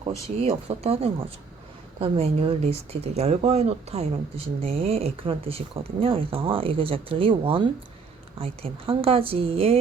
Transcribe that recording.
것이 없었다는 거죠. The menu listed, 열거해 놓다 이런 뜻인데 예, 그런 뜻이거든요. 그래서 exactly one item, 한 가지의.